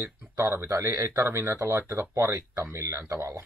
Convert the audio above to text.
Tarvita, eli ei tarvi näitä laitteita parittaa millään tavalla.